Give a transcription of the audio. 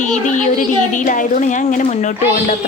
രീതി ഈ ഒരു രീതിയിലായതുകൊണ്ട് ഞാൻ ഇങ്ങനെ മുന്നോട്ട് പോകുന്നുണ്ട്.